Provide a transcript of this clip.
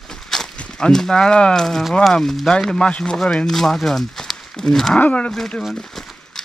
अनि त्यहाँबाट उहाँ दाइले मासु बोकेर हिँड्नु भएको थियो भने कहाँबाट भेट्यो भने।